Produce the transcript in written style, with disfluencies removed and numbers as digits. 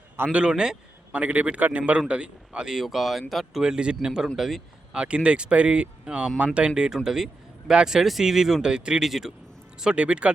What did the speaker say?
అందులోనే మనకి debit card number ఉంటుంది. అది ఒక ఎంత 12 డిజిట్ నెంబర్ ఉంటుంది. ఆ కింద expiry month and date ఉంటుంది. Back side CVV ఉంటుంది, 3 digit. So debit card.